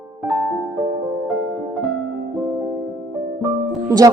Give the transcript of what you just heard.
যখন।